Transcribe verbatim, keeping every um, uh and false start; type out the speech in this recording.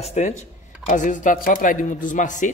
Bastante. Às vezes tá só atrás de um dos macetes.